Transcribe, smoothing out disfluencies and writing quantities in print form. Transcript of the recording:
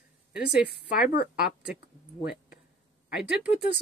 It is a fiber optic whip. I did put this